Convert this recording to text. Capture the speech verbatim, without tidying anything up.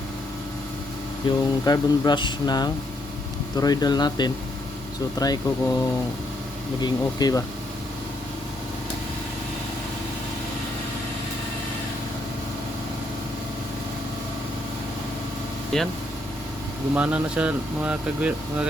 Yung carbon brush ng toroidal natin. So try ko kung maging okay ba. Yan. Gumana na siya mga kagwir, mga.